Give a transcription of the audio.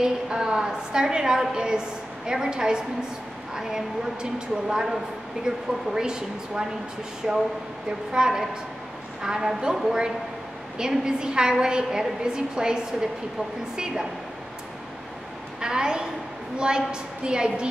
They started out as advertisements and worked into a lot of bigger corporations wanting to show their product on a billboard in a busy highway at a busy place so that people can see them. I liked the idea.